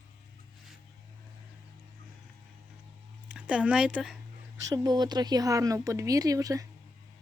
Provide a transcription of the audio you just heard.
Так, знаєте, щоб було трохи гарно в подвір'ї вже.